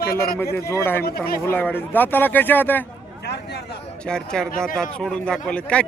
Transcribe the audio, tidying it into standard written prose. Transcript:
Colour मध्ये जोड आहे मित्रांनो हुलावाडी. दाताला कशा आता? चार चार दातात सोडून दाखवले. काय?